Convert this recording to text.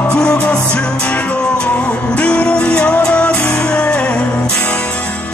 앞으로 거슬러 오르는 연어들의.